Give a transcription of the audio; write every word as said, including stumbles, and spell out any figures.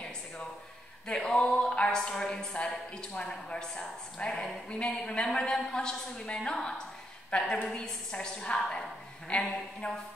Years ago. They all are stored inside each one of our cells, right? And we may remember them consciously, we may not, but the release starts to happen. Mm-hmm. And you know,